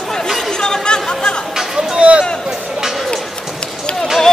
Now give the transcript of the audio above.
뒤로 한번 갔다가.